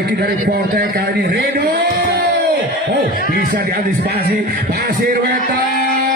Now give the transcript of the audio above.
Dari Portek kali ini Redo. Oh, bisa diantisipasi Pasir Wetan.